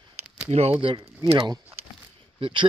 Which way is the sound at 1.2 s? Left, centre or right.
Right.